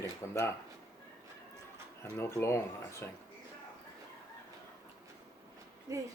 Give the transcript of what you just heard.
Vandaag. And not long, I think. This.